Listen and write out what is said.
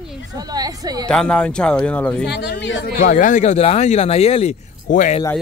Solo eso lleva. Te andado hinchado, yo no lo vi. Más grande que los de la Angie, la Nayeli. Juela.